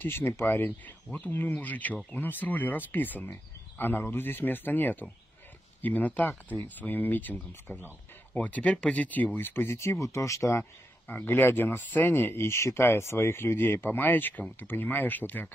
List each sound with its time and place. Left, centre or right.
0.0 s speech: left
9.8 s speech: left
11.1 s speech: left